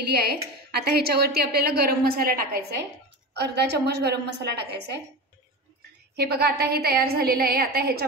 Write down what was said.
आहे. आता ह्याच्यावरती आपल्याला गरम मसाला टाकायचा आहे. अर्धा चम्मच गरम मसाला टाकायचा आहे. हे बघा, आता हे तयार झालेलं आहे. आता ह्याच्या